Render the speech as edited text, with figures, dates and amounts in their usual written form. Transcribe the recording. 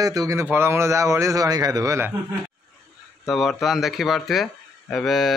ତୁ କିନ୍ତୁ ଫଳମୂଳ ଯାହା ବଳିବ ସବୁ ଆଣିକି ଖାଇଦେବୁ, ହେଲା। ତ ବର୍ତ୍ତମାନ ଦେଖିପାରୁଥିବେ ଏବେ।